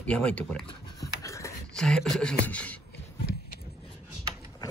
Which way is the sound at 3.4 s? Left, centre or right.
Left.